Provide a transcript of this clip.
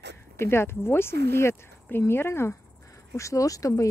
Ребят, 8 лет примерно ушло, чтобы